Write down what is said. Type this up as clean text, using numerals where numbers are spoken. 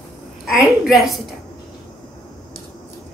And dress it up.